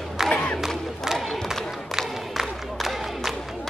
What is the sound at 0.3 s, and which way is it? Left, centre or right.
Battle cry, left.